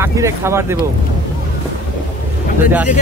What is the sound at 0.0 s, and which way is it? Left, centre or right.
Speech, centre.